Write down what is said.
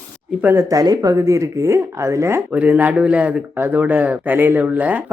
இப்போ அந்த தலைப்பகுதி இருக்குது, அதில் ஒரு நடுவில் அதோட தலையில் உள்ள.